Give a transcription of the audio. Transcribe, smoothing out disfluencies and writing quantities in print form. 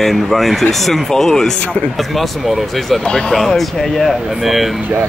And run into some followers. That's muscle models, these are like the big guns. Okay, yeah. And then